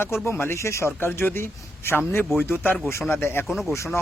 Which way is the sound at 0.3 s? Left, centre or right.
Left.